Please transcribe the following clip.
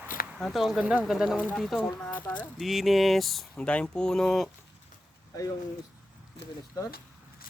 Ito, ang ganda. Ang ganda naman dito. Linis. Ang daming puno. Ay, yung Philippine Star?